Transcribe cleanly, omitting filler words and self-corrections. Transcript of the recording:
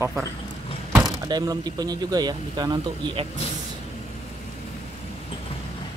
Cover. Ada emblem tipenya juga ya, di kanan tuh EX.